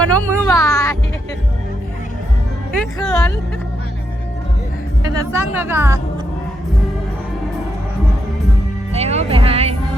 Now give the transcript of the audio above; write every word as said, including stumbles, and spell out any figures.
พนมมือไหว คือเขิน เป็นแต่สร้างนะคะ ไปเอาไปให้